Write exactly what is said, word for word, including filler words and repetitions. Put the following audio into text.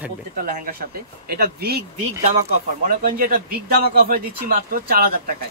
থাকবে। প্রত্যেকটা লেহেঙ্গার সাথে। এটা বিগ বিগ ধামাকা অফার, মনে করেন যে এটা বিগ ধামাকা অফার দিচ্ছি মাত্র চার হাজার টাকায়।